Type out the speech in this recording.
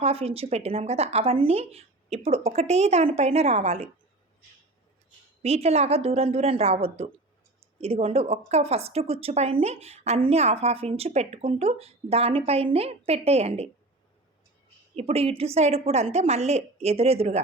Half inch పెట్టినాం కదా, అవన్నీ ఇప్పుడు ఒకటే దానిపైన రావాలి, వీటిలాగా దూరం దూరం రావద్దు. ఇదిగోండి, ఒక్క ఫస్ట్ కుచ్చు పైనే అన్నీ half half inch పెట్టుకుంటూ దానిపైనే పెట్టేయండి. ఇప్పుడు ఇటు సైడ్ కూడా అంతే, మళ్ళీ ఎదురెదురుగా.